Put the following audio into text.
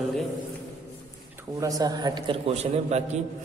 होंगे, थोड़ा सा हट कर क्वेश्चन है, बाकी।